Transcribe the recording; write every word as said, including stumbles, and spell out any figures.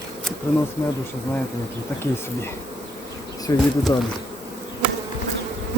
Принос меду, ще знаєте, який такий собі. Все, їду далі.